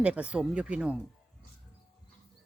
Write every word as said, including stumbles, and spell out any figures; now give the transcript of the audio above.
ได้ผสมอยู่พี่น้อง